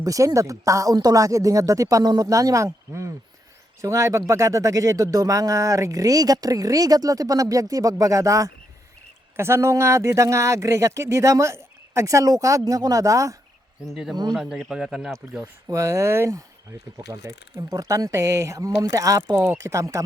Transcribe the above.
Bisin, taon to laki di nga dati panunot na ni Mang. So nga, ibagbagada dagiti dadduma nga rigrigat, rigrigat la ti panagbiag ti ibagbagada. Kasano nga dida nga agrigat, ket dida agsalukag nga kunada. Hindi da muna, hindi pagatan ni Apo Dios. Wen. Ay, importante. Importante, ammom ti Apo, kitam.